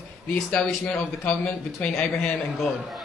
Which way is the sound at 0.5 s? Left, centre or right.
Centre.